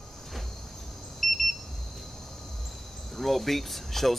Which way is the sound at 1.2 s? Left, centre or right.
Centre.